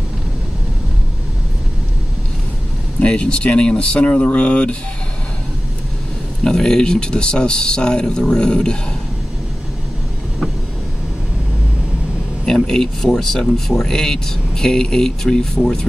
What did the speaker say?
An agent standing in the center of the road. Another agent to the south side of the road. M84748, K834.